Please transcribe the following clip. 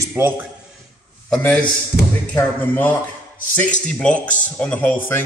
Block, and there's, I think, count the mark, 60 blocks on the whole thing.